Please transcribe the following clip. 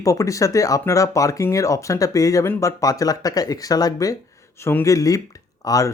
প্রপার্টির সাথে আপনারা পার্কিংয়ের অপশানটা পেয়ে যাবেন, বাট 5 লাখ টাকা এক্সট্রা লাগবে, সঙ্গে লিফট আর।